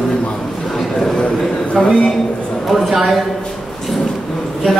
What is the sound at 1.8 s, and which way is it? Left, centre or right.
Speech, centre.